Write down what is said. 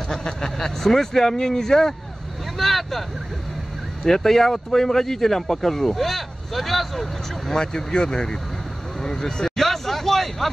В смысле, а мне нельзя? Не надо! Это я вот твоим родителям покажу. Завязывай, ты чё? Мать убьет, говорит. Он уже все. Я сухой, а.